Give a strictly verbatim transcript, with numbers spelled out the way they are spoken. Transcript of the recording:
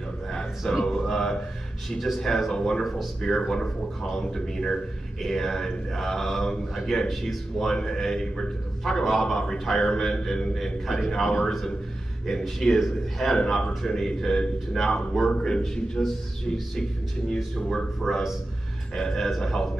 Of that. So uh, she just has a wonderful spirit, wonderful calm demeanor, and um, again, she's won a, we're talking a lot about retirement and, and cutting hours, and and she has had an opportunity to, to not work, and she just she, she continues to work for us as a health.